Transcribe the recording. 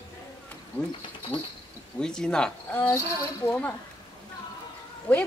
围巾呐？是围脖嘛。围。